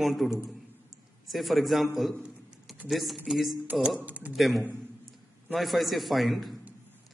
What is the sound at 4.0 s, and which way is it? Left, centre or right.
Speech, right.